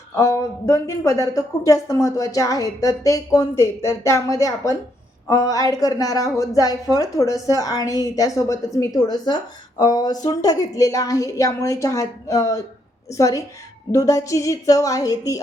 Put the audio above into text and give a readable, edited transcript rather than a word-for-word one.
2-3 पदार्थ खूप जास्त महत्त्वाचे आहेत. तर ते कोणते? तर त्यामध्ये आपण ॲड करणार आहोत जायफळ थोडंसं आणि त्यासोबतच मी थोडंसं सुंठ घेतलेलं आहे. यामुळे दुधाची जी चव आहे ती.